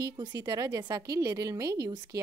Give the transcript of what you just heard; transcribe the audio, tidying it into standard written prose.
ठीक उसी तरह जैसा कि लिरिल में यूज़ किया।